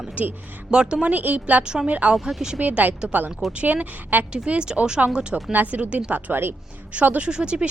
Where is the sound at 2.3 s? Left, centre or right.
Centre.